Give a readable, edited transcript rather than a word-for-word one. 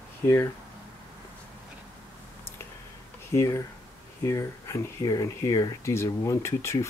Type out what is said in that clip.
Here, here, here, and here, and here. These are 1, 2, 3,